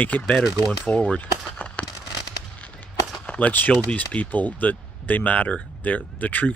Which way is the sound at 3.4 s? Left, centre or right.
Left.